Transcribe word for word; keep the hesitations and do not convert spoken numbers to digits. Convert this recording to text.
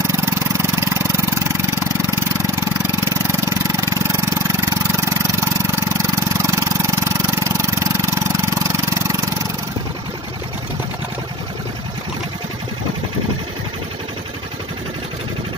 (no speech)